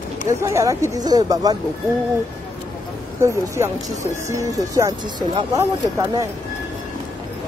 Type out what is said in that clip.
Des fois, il y en a qui disent que je bavarde beaucoup, que je suis anti-ceci, je suis anti-cela. Voilà votre caméra.